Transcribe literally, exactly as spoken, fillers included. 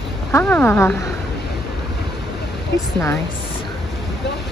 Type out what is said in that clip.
Ah, it's nice.